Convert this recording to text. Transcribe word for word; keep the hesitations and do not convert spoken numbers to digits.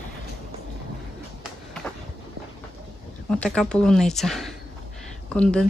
Отака полуниця. Конден...